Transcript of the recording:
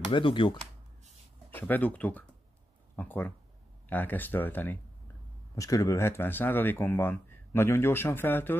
Bedugjuk, és ha bedugtuk, akkor elkezd tölteni. Most körülbelül 70%-on van, nagyon gyorsan feltölt.